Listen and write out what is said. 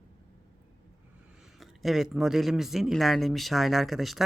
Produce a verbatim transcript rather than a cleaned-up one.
Evet, modelimizin ilerlemiş hali arkadaşlar.